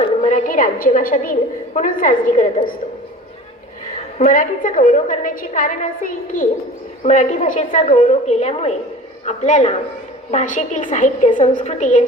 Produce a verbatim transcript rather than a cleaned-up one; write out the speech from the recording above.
मराठी राज्यभाषा दिन म्हणून साजरी करत असतो. मराठीचा गौरव करण्याचे कारण असे की मराठी भाषेचा गौरव केल्यामुळे आपल्याला भाषेतील साहित्य, संस्कृती.